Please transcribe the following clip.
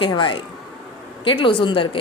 કહેવાય. કેટલું સુંદર.